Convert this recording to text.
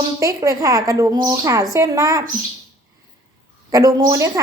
มติ๊กเลยค่ะ กระดูกงูค่ะ เส้นละ กระดูกงูเนี่ยค่ะ